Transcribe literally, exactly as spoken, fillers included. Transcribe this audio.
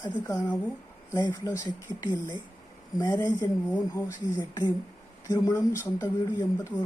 அது கனவு. லைஃப்பில் செக்யூரிட்டி இல்லை. Marriage and own house is a dream. திருமணம், சொந்த வீடு என்பது ஒரு.